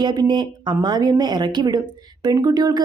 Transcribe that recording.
പിന്നെ അമ്മാവിയമ്മ ഇറക്കി വിടും. പെൺകുട്ടികൾക്ക്.